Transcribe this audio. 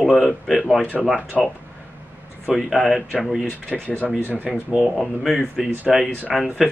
A bit lighter laptop for general use, particularly as I'm using things more on the move these days, and the